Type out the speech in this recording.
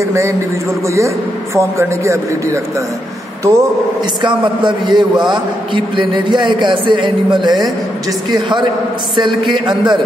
एक नए इंडिविजुअल को ये फॉर्म करने की एबिलिटी रखता है। तो इसका मतलब ये हुआ कि प्लेनेरिया एक ऐसे एनिमल है जिसके हर सेल के अंदर।